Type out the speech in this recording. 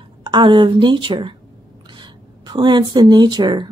out of nature. Plants in nature.